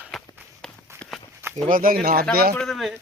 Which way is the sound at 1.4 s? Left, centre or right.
Right.